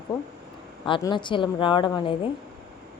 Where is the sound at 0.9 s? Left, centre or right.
Centre.